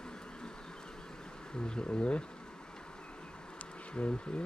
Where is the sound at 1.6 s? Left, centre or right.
Left.